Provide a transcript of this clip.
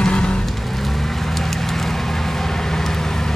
(no speech)